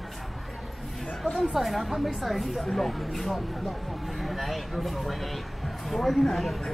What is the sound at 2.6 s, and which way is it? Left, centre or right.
Speech, centre.